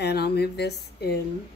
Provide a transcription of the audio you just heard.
And I'll move this in.